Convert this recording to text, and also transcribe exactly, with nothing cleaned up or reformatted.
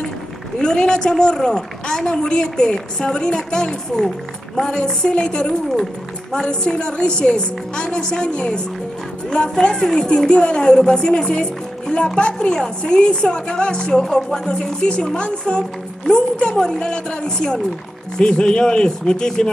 Lorena Chamorro, Ana Muriete, Sabrina Calfu, Marcela Itarú, Marcela Reyes, Ana Yáñez. La frase distintiva de las agrupaciones es: la patria se hizo a caballo, o cuando sencillo manso, nunca morirá la tradición. Sí, señores, muchísimas